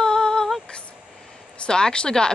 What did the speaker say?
So I actually got a